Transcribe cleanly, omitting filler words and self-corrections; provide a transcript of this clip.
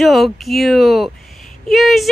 So cute. You're